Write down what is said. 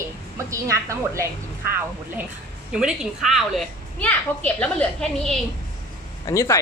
เมื่อกี้งัดแล้วหมดแรงกินข้าวหมดแรง ยังไม่ได้กินข้าวเลย เนี่ยพอเก็บแล้วมันเหลือแค่นี้เอง อันนี้ใส่